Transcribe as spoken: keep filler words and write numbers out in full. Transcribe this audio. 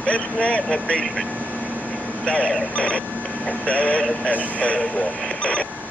First floor or basement? Cellar. Cellar and first floor.